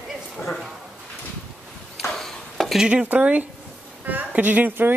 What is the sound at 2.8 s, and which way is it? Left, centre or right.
Speech, centre.